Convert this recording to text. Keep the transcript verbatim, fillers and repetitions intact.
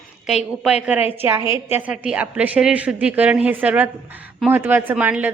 काही उपाय करायचे आहेत. त्यासाठी आपलं शरीर शुद्धीकरण हे सर्वात महत्त्वाचं मानलं.